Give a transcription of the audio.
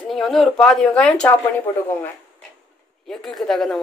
நீங்கள் வந்து ஒரு பாதி வெங்காயம் சாப் பண்ணி போட்டுக்கோங்க எக்குக்கு தகுந்த.